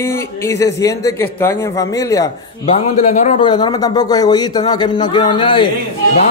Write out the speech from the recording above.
Y se siente que están en familia. Van donde la Norma, porque la Norma tampoco es egoísta, no, que no quiero a nadie.